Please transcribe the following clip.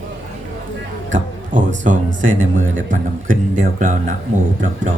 ครับ เอาซองใส่ในมือและพนมขึ้น เดี๋ยวกล่าวนะโมพร้อมๆ